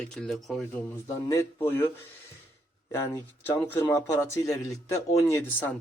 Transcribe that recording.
Şekilde koyduğumuzda net boyu, yani cam kırma aparatı ile birlikte 17 santim.